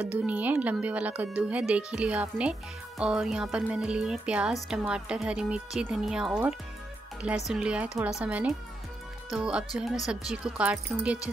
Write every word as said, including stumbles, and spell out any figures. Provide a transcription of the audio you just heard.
कद्दू नहीं है, लंबे वाला कद्दू है, देख ही लिया आपने। और यहाँ पर मैंने लिए हैं प्याज, टमाटर, हरी मिर्ची, धनिया और लहसुन लिया है थोड़ा सा मैंने। तो अब जो है मैं सब्जी को काट लूँगी अच्छे।